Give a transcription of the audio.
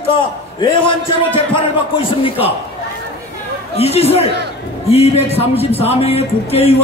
외환죄로 재판을 받고 있습니까? 이 짓을 234명의 국회의원.